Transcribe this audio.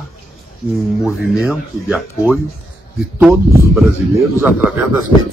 Um movimento de apoio de todos os brasileiros através das medidas.